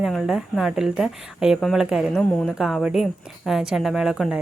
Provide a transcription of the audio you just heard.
ഞങ്ങളുടെ നാട്ടിലത്തെ അയ്യപ്പൻ വിളക്കായിരുന്നു. 3 കാവടിയും ചെണ്ടമേളമൊക്കെ ഉണ്ടായിരുന്നു.